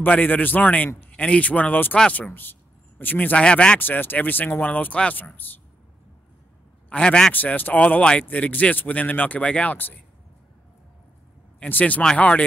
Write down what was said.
Everybody that is learning in each one of those classrooms, which means I have access to every single one of those classrooms. I have access to all the light that exists within the Milky Way galaxy. And since my heart